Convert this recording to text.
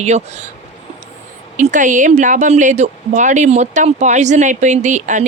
అయ్యో ఇంకా ఏం లాభం లేదు, బాడీ మొత్తం పాయిజన్ అయిపోయింది అని.